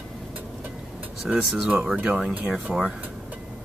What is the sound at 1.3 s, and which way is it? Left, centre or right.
Speech, right.